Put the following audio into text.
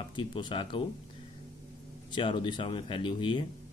की पोशाक है वो चारों दिशाओं में फैली हुई है।